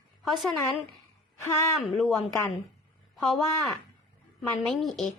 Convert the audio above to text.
เพราะฉะนั้นห้ามรวมกัน เพราะว่ามันไม่มี x.